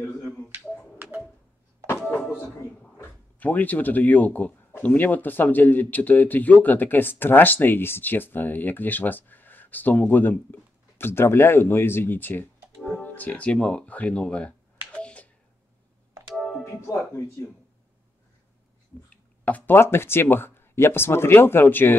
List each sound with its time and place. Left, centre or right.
3.0 s speech: left
12.7 s music: centre
13.0 s speech: centre
14.9 s a sound: centre
16.3 s music: centre
16.8 s speech: left
19.4 s speech: left